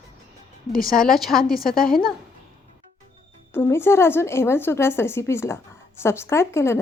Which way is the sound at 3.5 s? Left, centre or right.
Centre.